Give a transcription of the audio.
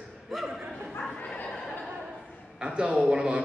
After one of our